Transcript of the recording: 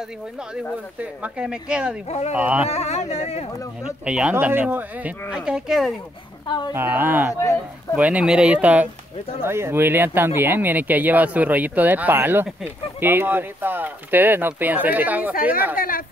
Dijo, no, dijo, usted, más que se me queda, dijo. Ah, ahí anda, mire. Dijo, ¿Sí? Ay, que se quede, dijo. Ah, bueno, y mire, ahí está William también, mire que lleva su rollito de palo. Y ustedes no piensen de...